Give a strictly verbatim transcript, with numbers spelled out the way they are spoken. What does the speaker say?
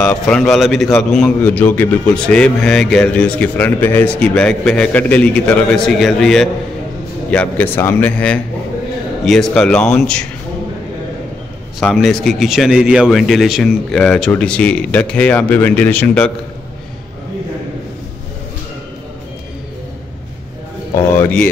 Front वाला भी दिखा दूंगा जो कि बिल्कुल सेम है। गैलरी उसकी फ्रंट पे है, इसकी बैक पे है, कट गली की तरफ ऐसी गैलरी है, ये आपके सामने है। ये इसका लॉन्च, सामने इसकी kitchen area, ventilation छोटी सी डक है यहाँ पे, वेंटिलेशन डक। और ये।